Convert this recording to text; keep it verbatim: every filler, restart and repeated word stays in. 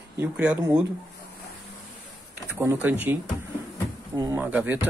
E o criado mudo ficou no cantinho, uma gaveta.